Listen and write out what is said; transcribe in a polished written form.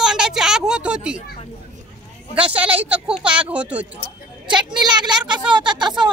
तोंडाची आग होत होती, घशाला इथं खूप आग होत होती. चटणी लागल्यावर कसं होतं तसं.